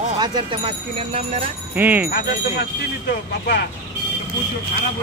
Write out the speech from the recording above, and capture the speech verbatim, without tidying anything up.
বাজারতে মাছ কিনেন না আপনারা? হুম। বাজার তো মাছ কিনি তো বাবা, খারাপ।